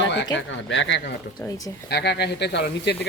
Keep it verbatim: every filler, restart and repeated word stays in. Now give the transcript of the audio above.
থেকে। একা একা হাঁটবে, একা একা হাঁটো। তো এই যে একা একা হেঁটে চলো নিচের দিকে।